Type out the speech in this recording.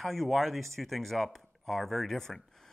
How you wire these two things up are very different.